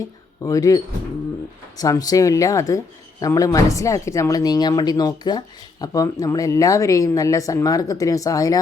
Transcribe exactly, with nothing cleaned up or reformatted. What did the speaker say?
ഒരു സംശയമില്ല. അത് നമ്മൾ മനസ്സിലാക്കിയിട്ട് നമ്മൾ നീങ്ങാൻ വേണ്ടി നോക്കുക. അപ്പം നമ്മളെല്ലാവരെയും നല്ല സന്മാർഗത്തിലും സാഹില.